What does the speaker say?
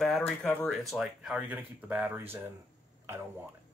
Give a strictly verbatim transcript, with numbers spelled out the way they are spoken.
Battery cover, it's like, how are you gonna keep the batteries in? I don't want it.